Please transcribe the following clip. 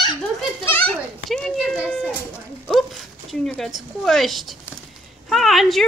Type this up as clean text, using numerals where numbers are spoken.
Look at this one. Junior. Look at this one. Oop, Junior got squished. Hans, you're